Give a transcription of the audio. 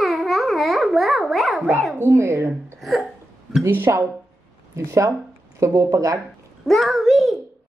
Vá comer. Diz tchau. Diz tchau, que eu vou apagar. Não vi.